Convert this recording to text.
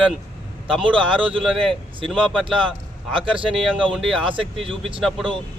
తమ్ముడు ఆ రోజుల్లోనే సినిమా పట్ల ఆకర్షణీయంగా ఉండి ఆసక్తి చూపించినప్పుడు.